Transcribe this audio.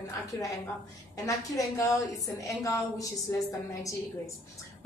An acute angle. An acute angle is an angle which is less than 90 degrees.